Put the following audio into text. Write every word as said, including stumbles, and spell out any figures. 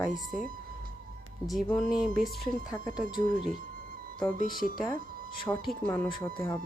পাইছে। জীবনে best friend থাকাটা জরুরি, তবে সেটা সঠিক মানুষ হতে হবে।